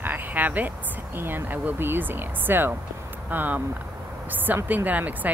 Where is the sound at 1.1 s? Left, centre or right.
Right.